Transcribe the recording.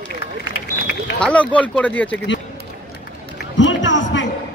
ভালো গোল করে দিয়েছে কিন্তু। গোলটা আসবে।